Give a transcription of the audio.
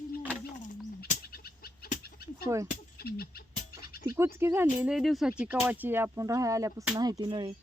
होय, ती कुचकी झाली लय दिवसाची, कवाची आपण राहाय आल्यापासून आहे ती नळी.